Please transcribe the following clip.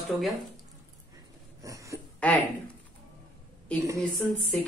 हो गया, and equation second.